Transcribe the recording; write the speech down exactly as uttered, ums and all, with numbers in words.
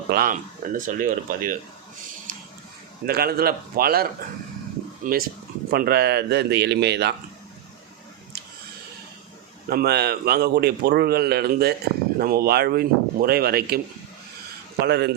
பார்க்கலாம் என்று சொல்லி ஒரு பதிவு. இந்த காலத்தில் பலர் மிஸ் பண்ணுறது இந்த எளிமை தான். நம்ம வாங்கக்கூடிய பொருள்கள்லேருந்து நம்ம வாழ்வின் முறை வரைக்கும் பலர் இந்த.